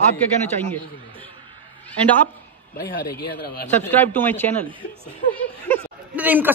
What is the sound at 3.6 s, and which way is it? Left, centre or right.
Speech, centre.